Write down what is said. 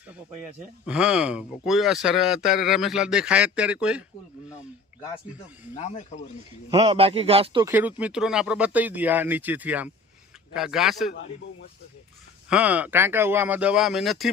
પપૈયા છે. હા, કોઈ અસર અત્યારે રમેશલાલ દેખાય અત્યારે કોઈ? બિલકુલ ઘાસની તો નામે ખબર નથી. હા, બાકી ઘાસ તો ખેડૂત મિત્રોને આપણે બતાવી દઈએ આ નીચેથી આમ કે આ ઘાસ. વાડી બહુ મસ્ત છે. હા, કારણ કે આમાં દવા અમે નથી.